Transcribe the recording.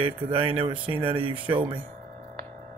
Because I ain't never seen none of you show me.